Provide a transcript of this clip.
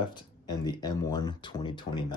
And the M1 2029.